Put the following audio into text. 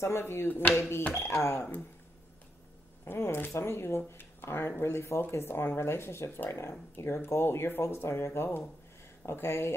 Some of you may be, some of you aren't really focused on relationships right now. Your goal, you're focused on your goal. Okay.